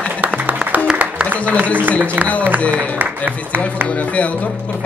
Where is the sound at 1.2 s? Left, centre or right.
Right.